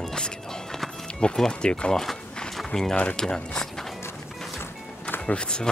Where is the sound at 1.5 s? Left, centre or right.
Left.